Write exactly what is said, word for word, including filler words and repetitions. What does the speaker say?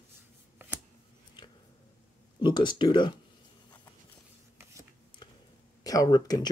Lucas Duda, Cal Ripken.